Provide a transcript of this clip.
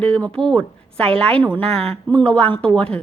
ดือมาพูด ใส่ร้ายหนูนา มึงระวังตัวเถอะ